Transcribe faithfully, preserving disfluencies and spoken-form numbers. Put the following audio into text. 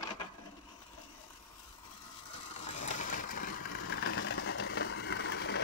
(no speech)